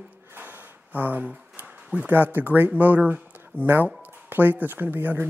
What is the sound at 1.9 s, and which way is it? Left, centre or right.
Speech, right.